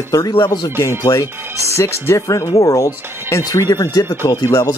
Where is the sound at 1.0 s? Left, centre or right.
Left.